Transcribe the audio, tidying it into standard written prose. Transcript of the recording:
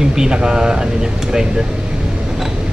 Yung pinaka ano niya, grinder.